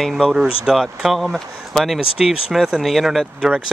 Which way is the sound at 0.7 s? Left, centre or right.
Centre.